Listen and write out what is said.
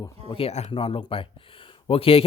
โอเค อ่ะ นอนลงไป โอเค